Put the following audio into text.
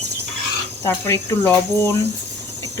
তারপরে একটু লবণ, একটু।